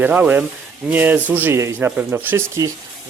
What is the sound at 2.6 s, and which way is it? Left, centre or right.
Speech, right.